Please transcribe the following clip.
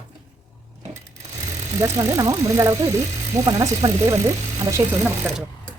Just வந்து நம்ம முடிஞ்ச அளவுக்கு இப்படி மூவ் பண்ணோம்னா ஸ்டிச் பண்ணிக்கிட்டே வந்து அந்த ஷேப்ஸ் வந்து நமக்கு கிடச்சிடும்.